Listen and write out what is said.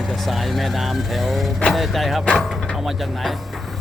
จะสายแม่น้ำแถวไม่แน่ใจครับ เอามาจากไหน